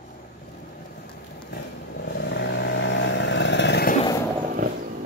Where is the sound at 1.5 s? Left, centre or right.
Left.